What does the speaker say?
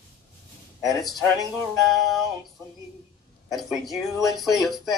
And it's turning around for me and for you and for your family.